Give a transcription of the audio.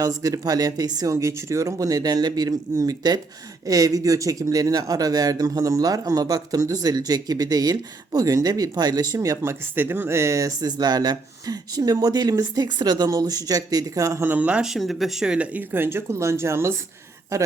Gripal enfeksiyon geçiriyorum. Bu nedenle bir müddet video çekimlerine ara verdim hanımlar ama baktım düzelecek gibi değil. Bugün de bir paylaşım yapmak istedim sizlerle. Şimdi modelimiz tek sıradan oluşacak dedik hanımlar. Şimdi şöyle ilk önce kullanacağımız